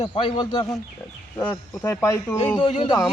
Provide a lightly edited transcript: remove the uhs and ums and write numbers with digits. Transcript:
পাই বলতো এখন? কোথায় পাই তো? এই তো ওই জন্য।